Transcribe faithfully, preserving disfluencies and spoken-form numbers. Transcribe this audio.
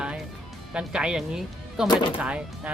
กรรไกรอย่างนี้ก็ไม่ต้องใช้นะ